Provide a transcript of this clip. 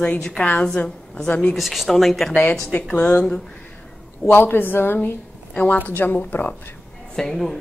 Aí de casa, as amigas que estão na internet teclando, o autoexame é um ato de amor próprio. Sem dúvida.